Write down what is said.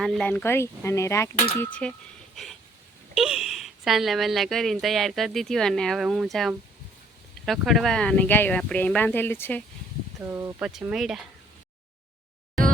સાંદલાન કરી અને રાખી દીધી છે. સાંદલા બાંદલા કરીને તૈયાર કરી દીધી અને હવે હું જાઉં રખડવા અને ગાયો આપણે અહીં બાંધેલી છે, તો પછી મળ્યા.